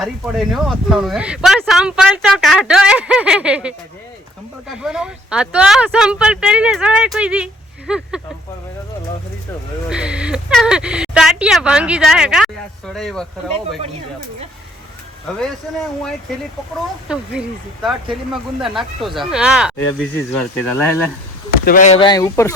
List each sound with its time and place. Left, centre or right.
0.0 s speech: centre
4.8 s speech: centre
9.9 s speech: centre
17.1 s speech: centre
18.6 s speech: centre
21.6 s speech: left; by 22.5 s centre